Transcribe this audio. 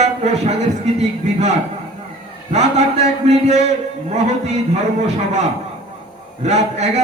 ও সাংস্কৃতিক বিভাগ। রাত 8টা 1 মিনিটে মহতি ধর্মসভা। রাত 11।